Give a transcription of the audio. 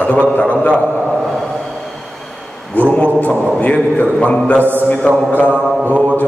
கதவை திறந்தா குருமூர்த்தம் அப்படியே இருக்கிறது. மந்தஸ்மித முகாம்போஜ.